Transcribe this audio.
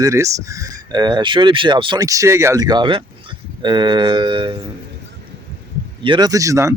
Şöyle bir şey abi. Son iki şeye geldik abi. Yaratıcıdan.